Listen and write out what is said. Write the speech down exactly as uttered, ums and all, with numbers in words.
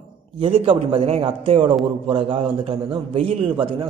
எதுக்கு அப்படின்னு பார்த்தீங்கன்னா, எங்கள் அத்தையோட ஊருக்கு போகிறதுக்காக வந்து கிளம்பியிருந்தோம். வெயில் பார்த்தீங்கன்னா.